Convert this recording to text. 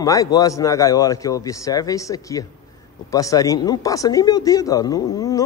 Mais gosto na gaiola que eu observo é isso aqui, ó. O passarinho não passa nem meu dedo, ó. Não.